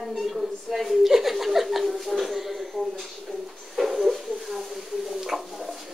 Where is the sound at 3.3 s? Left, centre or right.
Centre.